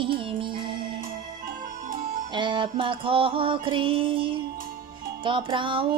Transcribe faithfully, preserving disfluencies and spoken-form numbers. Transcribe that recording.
เมีย แอบมาขอเคลียร์ กับเรา